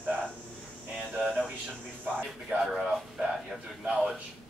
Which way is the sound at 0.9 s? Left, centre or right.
Centre.